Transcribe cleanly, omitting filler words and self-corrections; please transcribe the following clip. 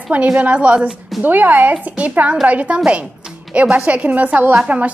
Disponível nas lojas do iOS e para Android também. Eu baixei aqui no meu celular para mostrar.